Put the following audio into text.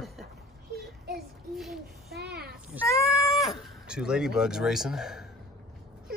He is eating fast. Two ladybugs racing.